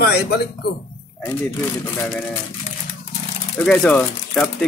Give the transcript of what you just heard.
Ibalik ko. Ay, hindi pwede pagka ganun. So guys, oh, shafting.